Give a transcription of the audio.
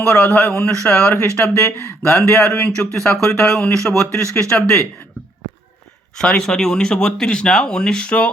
হ্রদ হয় 1911 খ্রিস্টাব্দে। গান্ধী আরউইন চুক্তি স্বাক্ষরিত হয় 1932 খ্রিস্টাব্দে। সরি, 1932 না, 1900।